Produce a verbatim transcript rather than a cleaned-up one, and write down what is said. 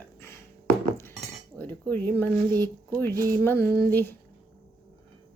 ഒരു കുഴിമന്തി കുഴിമന്തി.